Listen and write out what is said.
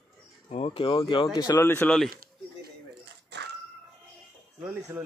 Okay okay okay, slowly slowly. Slowly slowly.